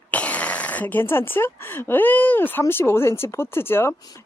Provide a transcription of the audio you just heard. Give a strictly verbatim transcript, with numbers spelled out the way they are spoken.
괜찮죠? 으, 삼십오 센티미터 포트죠.